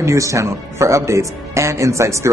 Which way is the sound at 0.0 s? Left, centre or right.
Right.